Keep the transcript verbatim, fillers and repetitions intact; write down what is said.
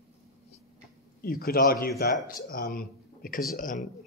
You could argue that um, because um,